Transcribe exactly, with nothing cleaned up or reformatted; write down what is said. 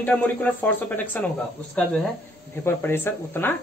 Intermolecular force of attraction होगा उसका जो है वेपर प्रेशर उतना।